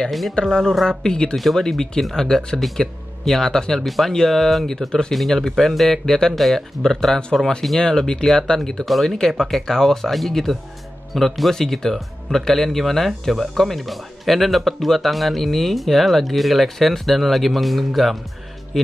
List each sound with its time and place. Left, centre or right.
0.3 s speech: centre
1.3 s speech: centre
3.8 s speech: centre
5.1 s speech: centre
8.8 s speech: centre